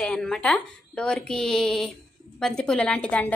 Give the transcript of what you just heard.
అనమాట. డోర్కి బంతిపూల లాంటి దండ.